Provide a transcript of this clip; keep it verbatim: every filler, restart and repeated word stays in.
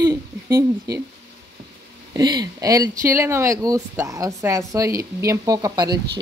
El chile no me gusta, o sea, soy bien poca para el chile.